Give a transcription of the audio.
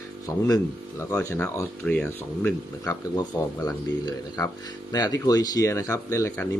2-1 แล้วก็ชนะออสเตรีย 2-1 นะครับเรียกว่าฟอร์มกำลังดีเลยนะครับในขณะที่โครเอเชียนะครับเล่นรายการนี้